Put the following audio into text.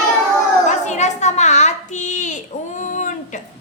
પછી રસ્તામાં હાથી, ઊંટ.